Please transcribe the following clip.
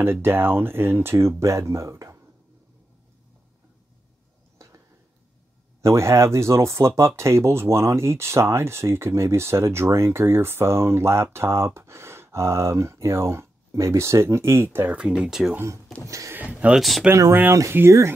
Of down into bed mode. Then we have these little flip up tables, one on each side, so you could maybe set a drink or your phone, laptop, maybe sit and eat there if you need to. Now let's spin around here,